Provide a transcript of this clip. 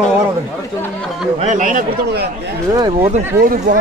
லைனா கொடுத்துடுங்க. ஒருத்தர் போது.